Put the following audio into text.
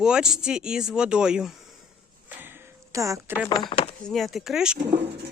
Бочці із водою. Так, треба зняти кришку.